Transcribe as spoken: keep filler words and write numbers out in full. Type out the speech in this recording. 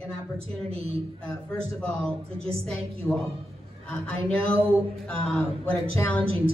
An opportunity, uh, first of all, to just thank you all. Uh, I know uh, what a challenging